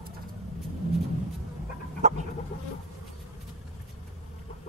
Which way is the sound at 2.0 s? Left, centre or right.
Right.